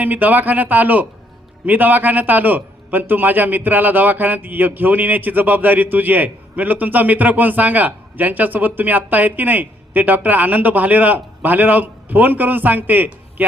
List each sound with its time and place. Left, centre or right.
0.0 s a man's voice: right